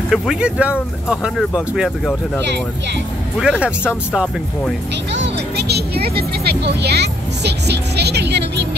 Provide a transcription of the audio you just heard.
If we get down $100, we have to go to another one. Yes. We got to have some stopping point. I know. It's like it hears us and it's like, oh yeah? Shake, shake, shake. Are you going to leave